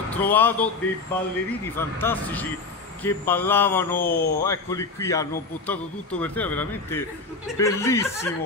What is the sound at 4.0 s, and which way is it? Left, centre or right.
Speech, left.